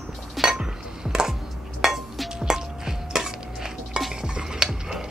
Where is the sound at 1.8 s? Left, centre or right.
Centre.